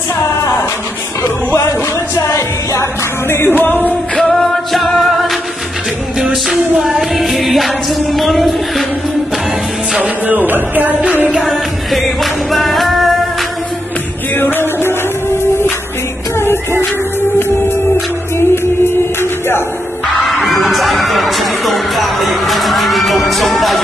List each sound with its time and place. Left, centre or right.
1.7 s music: left
4.2 s music: centre
9.9 s music: right
11.3 s music: centre
14.3 s music: left
17.4 s music: left
20.2 s music: centre